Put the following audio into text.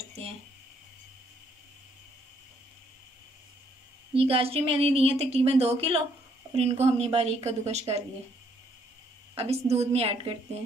हैं। ये गाजरें मैंने ली हैं तकरीबन 2 किलो और इनको हमने बारीक कद्दूकश कर लिए। अब इस दूध में ऐड करते हैं।